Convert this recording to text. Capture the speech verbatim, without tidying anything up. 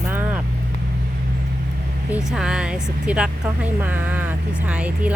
มาก พี่ชายสุดที่รักเขาให้มา พี่ชายที่